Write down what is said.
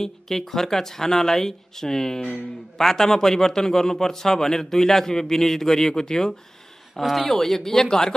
केही खरका छानालाई पातामा परिवर्तन गर्नुपर्छ भनेर 2 लाख रुपियाँ विनियोजित गरिएको थियो। यो एक घरको।